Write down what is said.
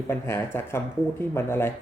ปัญหาจากคำพูดที่มันอะไร